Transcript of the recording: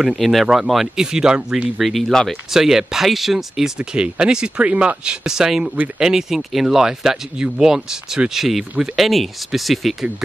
In their right mind if you don't really, really love it. So yeah, patience is the key. And this is pretty much the same with anything in life that you want to achieve, with any specific